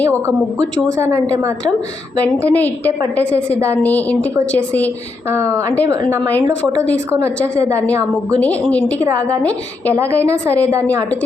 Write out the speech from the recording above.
ఒక ముగ్గు చూసానంటే మాత్రం వెంటనే ఇట్టే పట్టేసేసి దాన్ని ఇంటికి వచ్చేసి, అంటే నా మైండ్లో ఫోటో తీసుకొని వచ్చేసేదాన్ని ఆ ముగ్గుని. ఇంటికి రాగానే ఎలాగైనా సరే దాన్ని అటు.